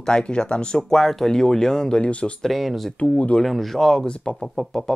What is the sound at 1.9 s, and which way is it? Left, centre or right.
Speech, left.